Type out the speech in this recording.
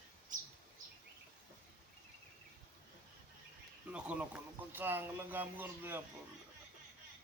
नको नको नको, चांगलं काम करतोय आपण.